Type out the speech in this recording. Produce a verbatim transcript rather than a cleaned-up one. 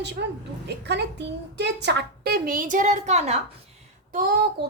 এখানে তিনটে চারটে মেজর আরকানা তো।